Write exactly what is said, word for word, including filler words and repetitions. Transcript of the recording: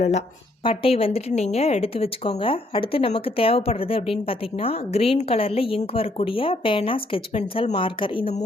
பட்டை வந்துட்டு நீங்கள் எடுத்து வச்சுக்கோங்க. அடுத்து நமக்கு தேவைப்படுறது அப்படின்னு பார்த்தீங்கன்னா க்ரீன் கலரில் இங்க் வரக்கூடிய பேனா, sketch pencil, marker இந்த மூ.